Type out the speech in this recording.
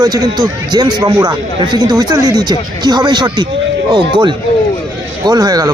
রয়েছে কিন্তু James বাম্বুরা, referee কিন্তু হুইসেল দিয়ে দিয়েছে। কি হবে এই শটটি? ও গোল, গোল হয়ে গেল।